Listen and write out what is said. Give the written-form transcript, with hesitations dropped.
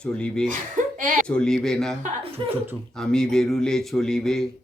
চলিবে, চলিবে না, চুপ চুপ চুপ। আমি বেরুলে চলিবে।